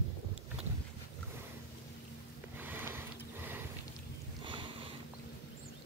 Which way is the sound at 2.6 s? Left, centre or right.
Centre.